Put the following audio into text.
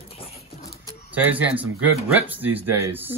Tay's getting some good rips these days.